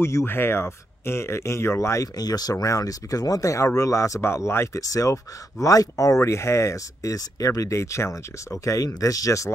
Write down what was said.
You have in your life and your surroundings, because one thing I realized about life itself, life already has its everyday challenges, okay? That's just